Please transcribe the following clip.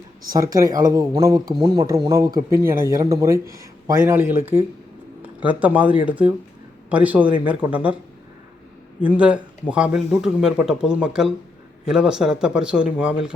சர்க்கரை அளவு உணவுக்கு முன் மற்றும் உணவுக்கு பின் என இரண்டு முறை பயனாளிகளுக்கு இரத்த மாதிரி எடுத்து பரிசோதனை மேற்கொண்டனர். இந்த முகாமில் 100க்கும் மேற்பட்ட பொதுமக்கள் இலவச இரத்த பரிசோதனை முகாமில்.